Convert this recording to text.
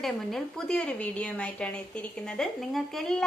മുന്നിൽ പുതിയൊരു വീഡിയോയുമായിട്ടാണ് എത്തിയിരിക്കുന്നത്. നിങ്ങൾക്ക്.